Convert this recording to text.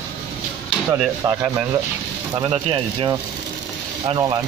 这里打开门子，咱们的电已经安装完。